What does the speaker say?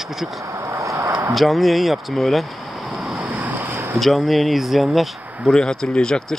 Buçuk canlı yayın yaptım öğlen. Canlı yayını izleyenler burayı hatırlayacaktır.